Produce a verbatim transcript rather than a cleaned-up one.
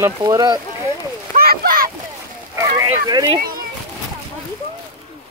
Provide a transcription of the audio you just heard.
Gonna pull it up. All right, ready?